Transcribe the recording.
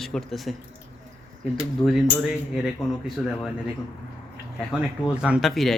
করতেছে, কিন্তু 2 দিন ধরে এর কোনো কিছু দেওয়া হয়নি। দেখুন এখন একটু জানটা ফিরে।